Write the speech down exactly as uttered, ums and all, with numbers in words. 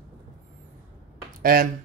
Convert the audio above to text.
And